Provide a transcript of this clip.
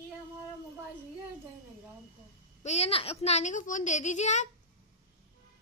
ये हमारा मोबाइल ये दे नहीं रहा हमको। भैया ना, नानी को फोन दे दीजिए आप।